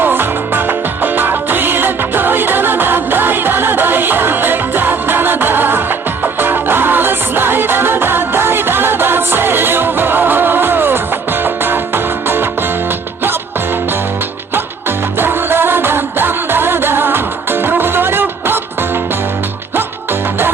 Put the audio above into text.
Ти не той, да-да-да, дай, да-да-да, я не та, да-да-да. Але знай, да-да-да, дай, да-да-да, це любов. Хоп, хоп, дан-да-да-да, дан-да-да-да. Другу долю, хоп, хоп.